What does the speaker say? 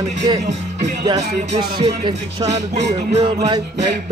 To get. If that's this shit that you're trying to do in real life, now you.